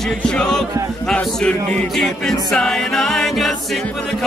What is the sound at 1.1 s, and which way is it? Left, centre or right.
Speech, centre.